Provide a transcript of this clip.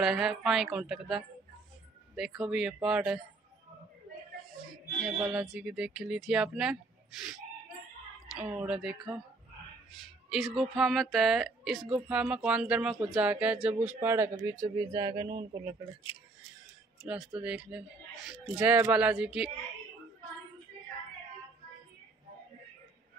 है, पानी कौन टकदा। देखो भी ये पहाड़ है, ये बालाजी की देख ली थी आपने। और देखो इस गुफा में को अंदर में को जाकर जब उस पहाड़ के बीचों बीच जाकर नून को लकड़ रास्ता देख ले। जय बालाजी की।